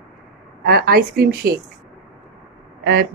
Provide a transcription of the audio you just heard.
Ice cream shake.